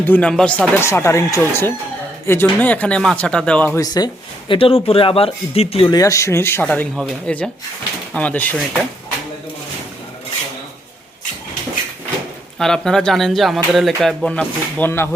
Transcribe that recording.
2 number ছাদের shuttering চলছে, এজন্যই এখানে মাচাটা দেওয়া হয়েছে। এটার উপরে আবার দ্বিতীয় লেয়ার সিঁড়ির শাটারিং হবে। এই যে আমাদের সিঁড়িটা। আর আপনারা জানেন যে আমাদের এলাকায় বন্যা।